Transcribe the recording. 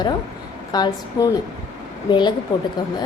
அப்புறம் 1/4 ஸ்பூனு மிளகு போட்டுக்கோங்க.